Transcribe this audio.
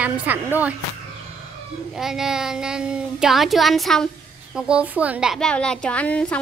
Làm sẵn rồi. Chó chưa ăn xong mà cô Phượng đã bảo là chó ăn xong.